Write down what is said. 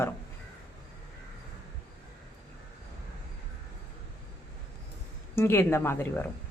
வரும். இங்கே இந்த மாதிரி வரும்.